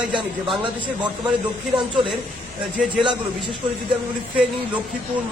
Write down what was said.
জানি যে বাংলাদেশের বর্তমানে দক্ষিণাঞ্চলের যে জেলাগুলো, বিশেষ করে যদি আমি বলি ফেনী, লক্ষ্মীপুর,